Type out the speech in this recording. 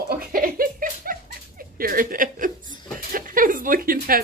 Okay. Here it is. I was looking at